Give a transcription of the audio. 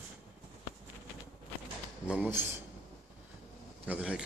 ماموث، هذا الهيكل.